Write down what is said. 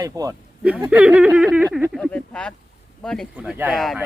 โพด เอาไปพัดบ่ได้ คุณน่ะยายเอาให้